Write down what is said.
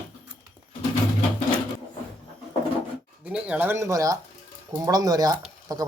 ഇതിന് ഇളവൻ എന്ന് പറയാ, കുമ്പളം എന്ന് പറയാ, ഇതൊക്കെ.